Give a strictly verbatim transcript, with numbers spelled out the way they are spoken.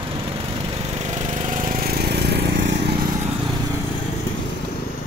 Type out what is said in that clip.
(no speech)